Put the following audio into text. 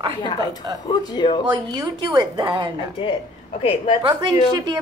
Yeah, I told you. Well, you do it then. I did. Okay, let's do Brooklyn should be.